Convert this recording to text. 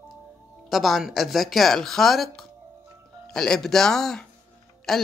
طبعا الذكاء الخارق، الإبداع.